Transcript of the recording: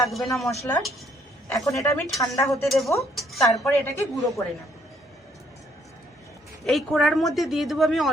লাগবে না মশলার। এখন এটা আমি ঠান্ডা হতে দেব, তারপরে এটাকে গুঁড়ো করে নেব। এই কোড়ার মধ্যে দিয়ে দেবো আমি।